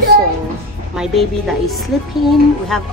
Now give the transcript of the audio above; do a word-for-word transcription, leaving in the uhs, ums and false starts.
For my baby that is sleeping. We have.